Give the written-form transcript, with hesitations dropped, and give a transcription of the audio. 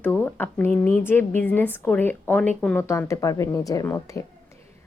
তো আপনি নিজে বিজনেস করে অনেক উন্নত আনতে পারবেন নিজের মধ্যে।